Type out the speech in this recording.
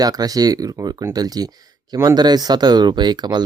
1100 क्विंटलची. किमान दर आहे 7,000 रुपये, कमाल.